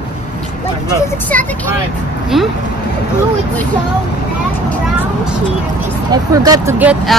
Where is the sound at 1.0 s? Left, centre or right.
Centre.